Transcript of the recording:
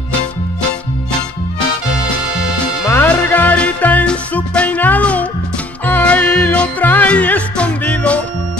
Margarita en su peinado, ahí lo trae escondido.